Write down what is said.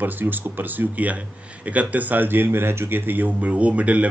Pursuits को pursue किया है। 31 साल जेल में रह चुके थे ये, वो मिडिल।